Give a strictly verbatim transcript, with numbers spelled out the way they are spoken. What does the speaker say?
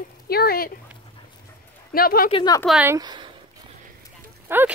You're it. No, Pumpkin's not playing. Okay.